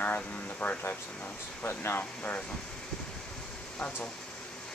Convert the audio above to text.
Rather than the prototypes in those. But no, there isn't. That's all.